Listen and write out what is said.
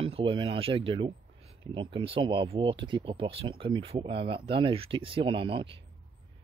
Qu'on va mélanger avec de l'eau. Donc comme ça, on va avoir toutes les proportions comme il faut avant d'en ajouter si on en manque.